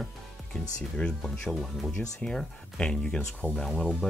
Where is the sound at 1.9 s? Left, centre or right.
Centre.